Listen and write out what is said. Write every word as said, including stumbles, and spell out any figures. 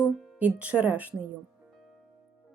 Під черешнею.